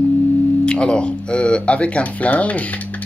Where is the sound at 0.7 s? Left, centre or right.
Centre.